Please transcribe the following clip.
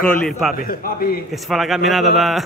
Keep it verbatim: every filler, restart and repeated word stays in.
Eccolo lì il papi, che si fa la camminata da...